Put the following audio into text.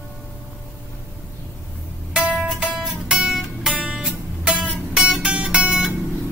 (no speech)